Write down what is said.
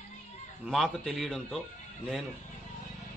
మాకు తెలియడంతో నేను.